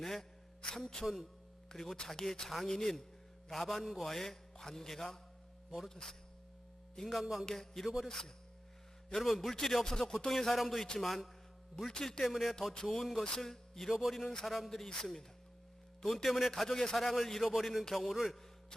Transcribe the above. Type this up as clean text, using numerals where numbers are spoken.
삼촌 그리고 자기의 장인인 라반과의 관계가 멀어졌어요. 인간관계 잃어버렸어요. 여러분, 물질이 없어서 고통인 사람도 있지만 물질 때문에 더 좋은 것을 잃어버리는 사람들이 있습니다. 돈 때문에 가족의 사랑을 잃어버리는 경우를.